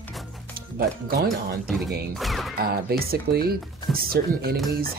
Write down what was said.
But going on through the game, basically, certain enemies